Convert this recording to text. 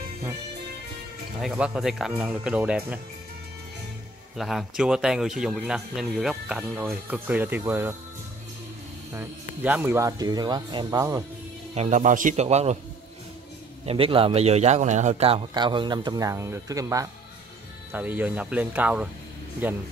Đấy, các bác có thể cảm nhận được cái độ đẹp nha. Là hàng chưa có tay người sử dụng Việt Nam nên vừa góc cạnh rồi cực kỳ là tuyệt vời rồi. Đấy, giá 13 triệu cho các bác, em báo rồi, em đã bao ship cho các bác rồi. Em biết là bây giờ giá con này nó hơi cao, cao hơn 500 ngàn được trước em bán. Tại vì giờ nhập lên cao rồi, dành.